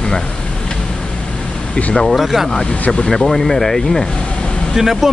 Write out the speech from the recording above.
Ναι. Η συνταγογράφηση από την επόμενη μέρα έγινε; Την επόμενη.